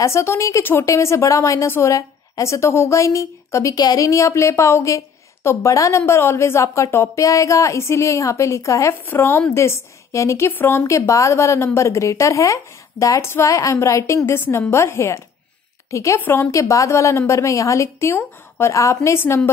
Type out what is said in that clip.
ऐसा तो नहीं कि छोटे में से बड़ा माइनस हो रहा है, ऐसे तो होगा ही नहीं, कभी कैरी नहीं आप ले पाओगे। तो बड़ा नंबर ऑलवेज आपका टॉप पे आएगा, इसीलिए यहाँ पे लिखा है फ्रॉम this, यानी कि फ्रॉम के बाद वाला नंबर ग्रेटर है, that's why I am writing this number here. ठीक है, फ्रॉम के बाद वाला नंबर मैं यहां लिखती हूं और आपने इस नंबर